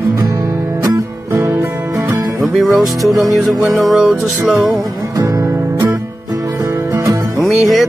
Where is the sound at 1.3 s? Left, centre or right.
Right.